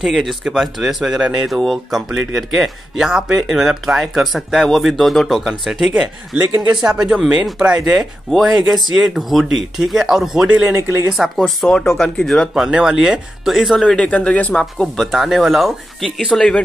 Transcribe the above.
ठीक है। जिसके पास ड्रेस वगैरह नहीं तो वो कंप्लीट करके यहाँ पे मतलब ट्राई कर सकता है, वो भी 2-2 टोकन से, ठीक है। लेकिन गाइस यहाँ पे जो मेन प्राइज है वो है गाइस ये हुडी, ठीक है। और हुडी लेने के लिए गाइस आपको 100 टोकन की जरूरत पड़ने वाली है। तो इस वाले वीडियो के अंदर गाइस मैं आपको बताने वाला हूँ कि इस वाले इवेंट